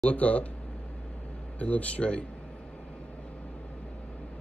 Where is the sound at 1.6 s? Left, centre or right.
Left.